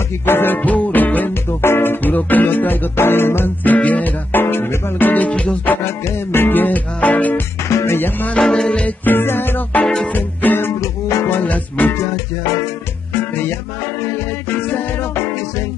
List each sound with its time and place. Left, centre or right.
0.3 s music: left
0.6 s music: left
1.6 s music: left
3.6 s music: left
6.3 s music: left
7.8 s music: left
8.4 s music: centre
8.8 s music: left
10.8 s music: left
11.4 s music: left